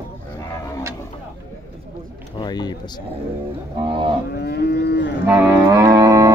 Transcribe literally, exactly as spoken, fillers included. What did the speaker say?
Aí, pessoal.